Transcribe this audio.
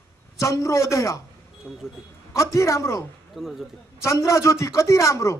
चन्द्रोदय कति राम्रो, चन्द्रज्योति कति राम्रो।